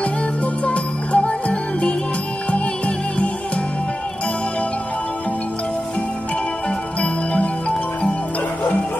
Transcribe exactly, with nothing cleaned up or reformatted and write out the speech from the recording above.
ลืมนะจ๊ะคนดี